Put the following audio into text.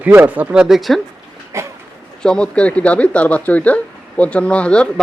Viewers আপনারা দেখছেন চমৎকার একটি গাভী, তার বাচ্চা ওইটা 55,000।